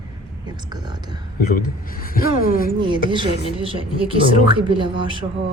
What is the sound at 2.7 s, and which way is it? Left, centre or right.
Speech, centre.